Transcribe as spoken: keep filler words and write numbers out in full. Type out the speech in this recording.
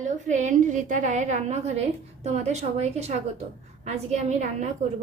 Hello friend, Rita রায়ের রান্নাঘরে তোমাদের সবাইকে স্বাগত। আজকে আমি রান্না করব।